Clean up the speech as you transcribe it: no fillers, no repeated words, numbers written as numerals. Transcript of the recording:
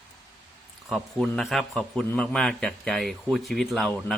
ขอบคุณนะครับ ขอบคุณมากๆ จากใจคู่ชีวิตเรานะ